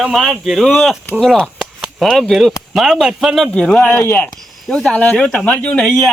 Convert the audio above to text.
મારા ભેરું. બોલો. મારો ભેરું, મારો બચપનનો ભેરું આવ્યો યાર. કેવું ચાલે? એવું તમારે જેવું નહીં યાર.